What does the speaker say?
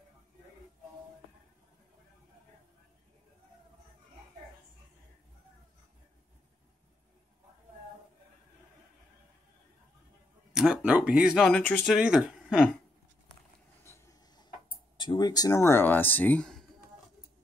Nope, he's not interested either. Huh. 2 weeks in a row, I see.